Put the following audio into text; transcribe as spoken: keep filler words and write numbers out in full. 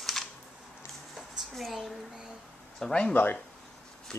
It's rainbow. It's a rainbow.